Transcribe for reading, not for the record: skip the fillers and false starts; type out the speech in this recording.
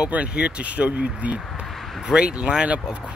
Coburn here to show you the great lineup of